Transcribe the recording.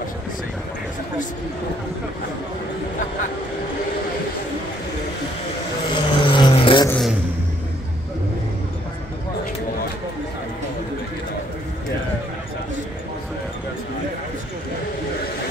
(no speech)